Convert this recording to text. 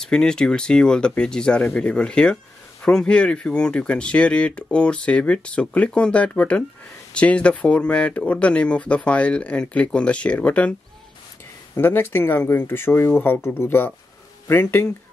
Finished, you will see all the pages are available here. From here, if you want, you can share it or save it. So click on that button, change the format or the name of the file and click on the share button. And the next thing I'm going to show you how to do the printing.